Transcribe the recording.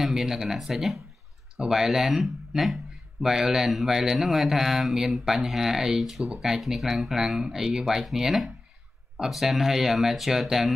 មានលក្ខណៈសិចណា violent ណា violent violent ហ្នឹងមានថាមានបញ្ហាអីឈ្លោះប្រកែកគ្នាខ្លាំងខ្លាំងអីវាយគ្នាណា obscene ហើយ mature.